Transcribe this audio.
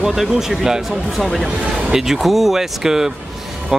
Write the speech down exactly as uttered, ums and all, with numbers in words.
Droite à gauche et puis Ouais. ils assemblent tout ça, on va dire. Et du coup, est-ce que